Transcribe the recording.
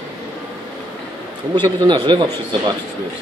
To musiałby to na żywo przyjść zobaczyć.